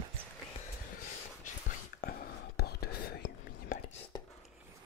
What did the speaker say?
J'ai pris un portefeuille minimaliste.